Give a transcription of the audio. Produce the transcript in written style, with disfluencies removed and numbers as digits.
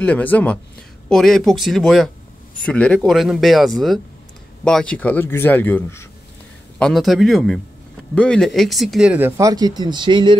Ama oraya epoksili boya sürülerek oranın beyazlığı baki kalır, güzel görünür. Anlatabiliyor muyum? Böyle eksikleri de fark ettiğiniz şeyleri